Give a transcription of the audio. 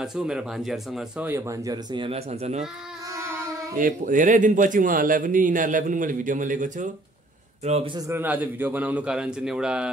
छु, मेरो भान्जीहरूसँग छ। यो भान्जीहरूसँग यहाँ सानसानो धेरै दिनपछि उहाँहरूलाई पनि यिनीहरूलाई पनि मैले भिडियोमा लिएको छु। र विशेष गरेर आज भिडियो बनाउनु कारण चाहिँ एउटा।